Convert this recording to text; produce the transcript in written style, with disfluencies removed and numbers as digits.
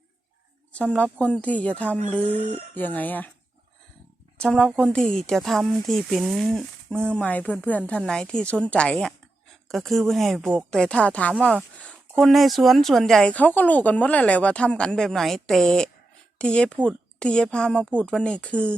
สำหรับคนที่จะทำหรือยังไงอะ สำหรับคนที่จะทำที่เป็นมือใหม่เพื่อนๆท่านไหนที่สนใจอะ ก็คือให้บอกแต่ถ้าถามว่าคนในสวนส่วนใหญ่เขาก็รู้กันหมดแล้วแหละว่าทำกันแบบไหนแต่ ที่ยายพูดที่ยายพามาพูดวันนี้คือ